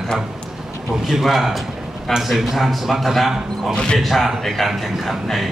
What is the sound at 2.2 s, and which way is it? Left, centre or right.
A man's voice, centre.